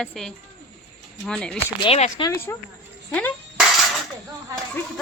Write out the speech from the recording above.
છે. મને વિશુ બે આવ્યા છે. કાં વિશુ? હે ને? વિશુ.